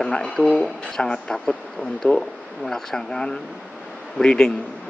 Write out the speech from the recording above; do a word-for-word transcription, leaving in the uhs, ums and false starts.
Ternak itu sangat takut untuk melaksanakan breeding.